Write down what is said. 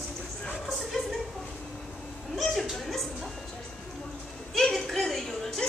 Струнко собі зникло. Гімназію перенесли на Печерськ. І відкрили її урочисто.